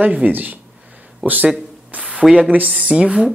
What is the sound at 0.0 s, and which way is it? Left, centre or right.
Speech, right.